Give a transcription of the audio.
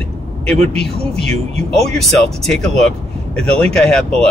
It would behoove you, you owe yourself to take a look at the link I have below.